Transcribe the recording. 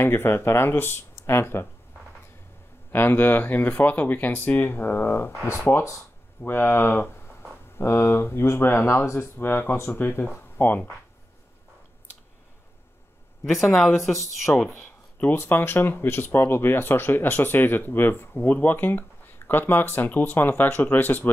Rangifer tarandus antler. And in the photo we can see the spots where used by analysis were concentrated on. This analysis showed tools function, which is probably associated with woodworking, cut marks and tools manufactured traces